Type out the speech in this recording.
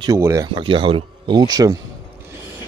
Теория, как я говорю. Лучше.